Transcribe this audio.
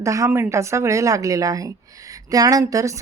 10 मिनिटाचा वेळ लागलेला आहे. त्यानंतर.